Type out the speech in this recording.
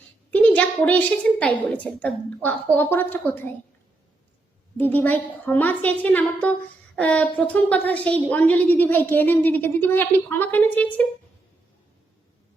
তিনি যা করে এসেছেন তাই বলেছেন, তা অপরাধটা কোথায়? দিদিভাই ক্ষমা চেয়েছেন। আমার তো প্রথম কথা সেই অঞ্জলি দিদিভাই, কেএনএম দিদিকে, দিদিভাই আপনি ক্ষমা কেন চেয়েছেন?